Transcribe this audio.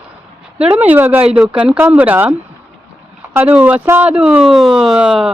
ನೋಡಮ್ಮ, ಇವಾಗ ಇದು ಕನಕಾಂಬರ, ಅದು ಹೊಸದು.